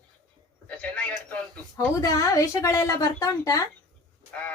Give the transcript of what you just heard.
ಚೆನ್ನಾಗಿ ನಡೀತಾ ಉಂಟು. ಹೌದಾ? ವೇಷಗಳೆಲ್ಲ ಬರ್ತಾ ಉಂಟಾ? ಹಾ.